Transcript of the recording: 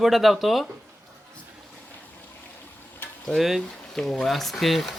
বইটা দাও তো। তো এই তো আজকে।